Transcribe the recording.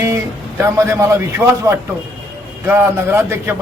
त्यामध्ये मला विश्वास वाटतो का नगराध्यक्ष.